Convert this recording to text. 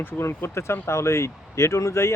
অংশগ্রহণ করতে চান তাহলে এই ডেট অনুযায়ী।